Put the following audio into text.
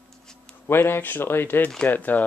Wade actually did get the